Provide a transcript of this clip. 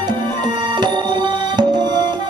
(no speech)